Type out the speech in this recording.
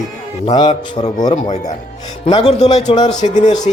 নাগ সরোবর ময়দান। নাগরদোলায় চড়ার সেদিনের সেই